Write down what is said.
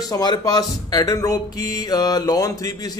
हमारे पास एडन रोब की लॉन 3 पीस।